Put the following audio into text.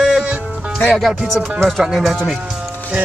Hey, I got a pizza restaurant named after me.